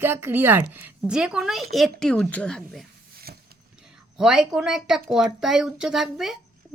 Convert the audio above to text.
ক্রিয়ার যে কোনো একটি উহ্য থাকবে, হয় কোনো একটা কর্তায় উহ্য থাকবে।